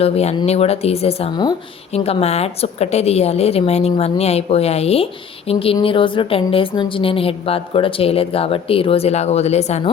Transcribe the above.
అన్నీ కూడా తీసేసాము. ఇంకా మ్యాట్స్ ఒక్కటే తీయాలి, రిమైనింగ్ అన్నీ అయిపోయాయి. ఇంక ఇన్ని రోజులు 10 డేస్ నుంచి నేను హెడ్ బాత్ కూడా చేయలేదు కాబట్టి ఈరోజు ఇలాగ వదిలేశాను.